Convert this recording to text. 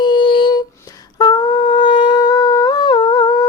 ఆ.